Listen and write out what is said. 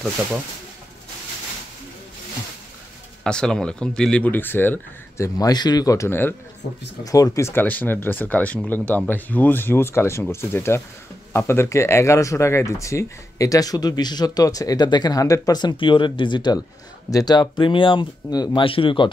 চাপাও। আসসালামু আলাইকুম। দিল্লি বুটিক্সের যে মাইসুরি কটনের 4 পিস কালেকশনের ড্রেসের কালেকশনগুলো কিন্তু আমরা huge huge collection করছি, যেটা আপনাদেরকে 1100 টাকায় দিচ্ছি। এটা শুধু বিশেষত্ব হচ্ছে, এটা দেখেন 100% পিওরের ডিজিটাল, যেটা প্রিমিয়াম মাইসুরি কটন।